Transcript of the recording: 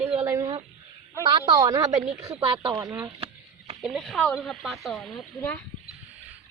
คืออะไรไหมครับ ปลาต่อนะครับแบบนี้คือปลาต่อนะครับ ยังไม่เข้านะครับปลาต่อนะครับดูนะ